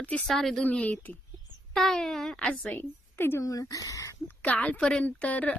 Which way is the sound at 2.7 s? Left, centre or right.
Left.